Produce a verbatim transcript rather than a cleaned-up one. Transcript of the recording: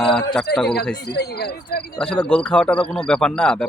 চারটা গোল খাইছি। তো আসলে গোল খাওয়াটারও কোনো ব্যাপার না।